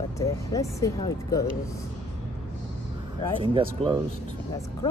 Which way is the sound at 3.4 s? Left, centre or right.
Centre.